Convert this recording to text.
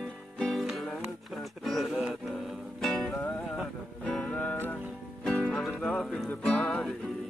I'm in love with your body.